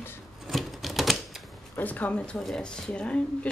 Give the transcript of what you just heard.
Es kam jetzt heute erst hier rein.